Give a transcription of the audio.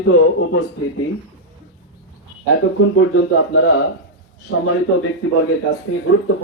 উপস্থিতি, এতক্ষণ পর্যন্ত আপনারা সম্মানিত ব্যক্তিবর্গের কাছ থেকে গুরুত্বপূর্ণ।